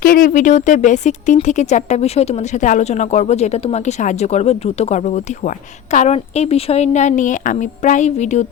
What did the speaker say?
আজকের এই ভিডিওতে বেসিক 3 থেকে 4টা বিষয় তোমাদের সাথে আলোচনা করব, যেটা তোমাকে সাহায্য করবে দ্রুত গর্ভবতী হওয়ার। কারণ এই বিষয়টা নিয়ে আমি প্রায় ভিডিও।